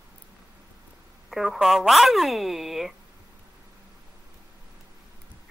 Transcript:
To Hawaii.